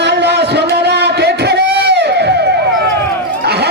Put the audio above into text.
స్పందన కేకలు.